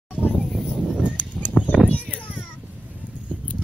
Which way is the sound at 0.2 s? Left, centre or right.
Centre.